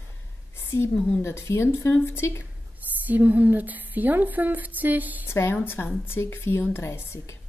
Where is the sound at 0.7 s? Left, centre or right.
Left.